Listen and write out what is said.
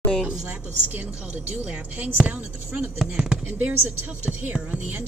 A flap of skin called a dewlap hangs down at the front of the neck and bears a tuft of hair on the end.